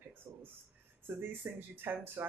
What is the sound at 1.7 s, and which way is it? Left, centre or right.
Speech, right.